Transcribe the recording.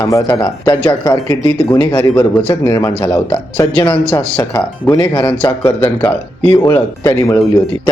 सांभाळताना त्यांच्या कारकिर्दीत गुन्हेगारीवर वचक निर्माण झाला होता. सज्जनांचा सखा, गुन्हेगारांचा कर्दनकाळ ही ओळख त्यांनी मिळवली होती.